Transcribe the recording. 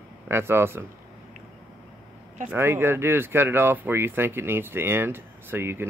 That's awesome. That's cool. All you gotta do is cut it off where you think it needs to end, so you can